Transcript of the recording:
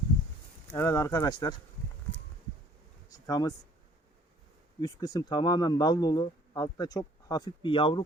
Evet arkadaşlar. Çıtamız üst kısım tamamen bal dolu. Altta çok hafif bir yavru.